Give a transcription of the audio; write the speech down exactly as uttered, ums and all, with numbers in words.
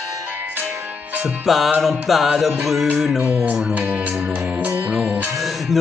Parlons pas de Bruno, non, non, non.